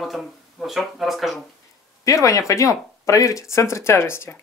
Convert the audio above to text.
Этом во всем расскажу. Первое, необходимо проверить центр тяжести.